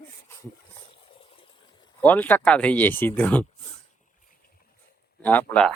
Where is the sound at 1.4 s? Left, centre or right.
Centre.